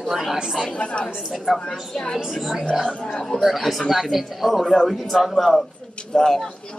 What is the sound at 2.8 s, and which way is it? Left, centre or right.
Speech, centre.